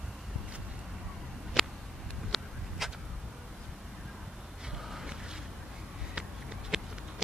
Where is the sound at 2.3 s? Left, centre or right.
Centre.